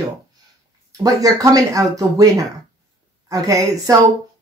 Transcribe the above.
But you're coming out the winner. Okay, so.